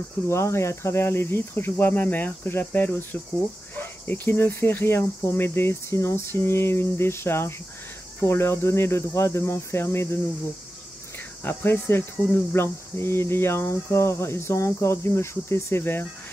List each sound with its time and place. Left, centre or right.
0.3 s speech: left
11.4 s speech: left